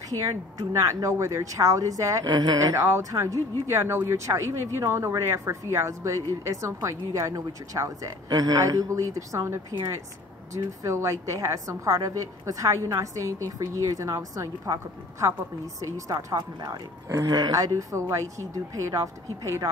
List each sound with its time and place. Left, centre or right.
0.1 s a woman's voice: right